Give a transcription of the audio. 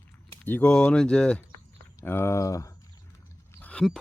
이거는 이제 한